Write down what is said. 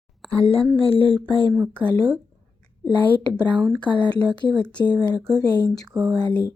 అల్లం వెల్లుల్లిపాయ ముక్కలు లైట్ బ్రౌన్ కలర్లోకి వచ్చే వరకు వేయించుకోవాలి.